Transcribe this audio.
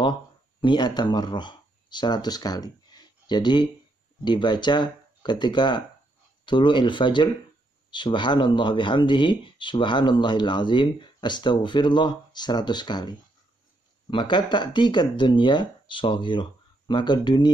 Mi'ata marrah, 100 kali. Jadi dibaca ketika tulu'il fajr, subhanallah bihamdihi, subhanallahil azim, astaghfirullah 100 kali. Maka ta'tikat dunya saghirah, maka dunia